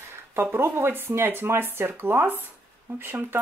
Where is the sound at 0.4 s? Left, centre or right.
Right.